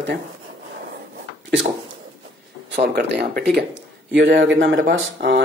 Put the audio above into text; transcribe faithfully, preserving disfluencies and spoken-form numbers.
हैं, इसको सॉल्व करते हैं यहाँ पे, ठीक है। ये हो जाएगा कितना मेरे पास?